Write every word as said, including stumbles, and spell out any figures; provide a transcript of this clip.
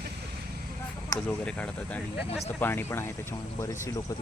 Photos वगैरे काढतात आणि मस्त पाणी पण आहे, त्याच्यामुळे बरीचशी लोकं.